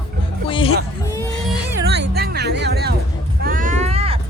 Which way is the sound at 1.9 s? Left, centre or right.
Right.